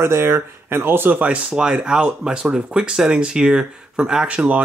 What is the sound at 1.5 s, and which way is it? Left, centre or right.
Speech, centre.